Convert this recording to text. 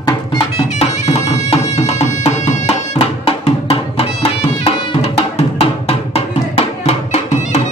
(no speech)